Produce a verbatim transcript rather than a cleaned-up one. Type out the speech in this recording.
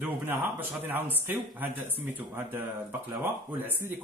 ذوبناها باش غادي نعاود نسقيو هاد سميتو هاد البقلاوه والعسل اللي.